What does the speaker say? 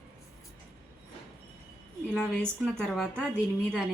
ఇలా వేసుకున్న తర్వాత దీని మీద.